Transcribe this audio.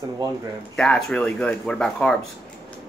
Than 1 gram. That's really good. What about carbs?